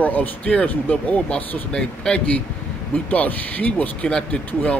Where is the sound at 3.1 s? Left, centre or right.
Left.